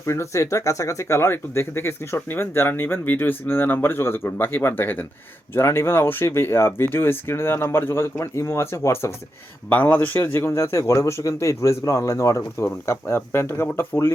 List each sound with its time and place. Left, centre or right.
0.0 s speech: left
9.6 s speech: left